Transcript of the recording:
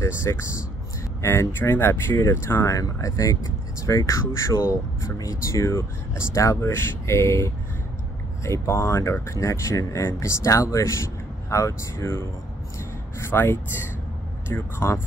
to 6. And during that period of time, I think it's very crucial for me to establish a bond or connection and establish how to fight through conflict.